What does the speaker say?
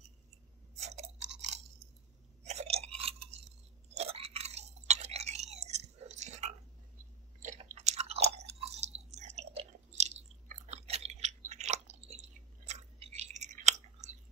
(no speech)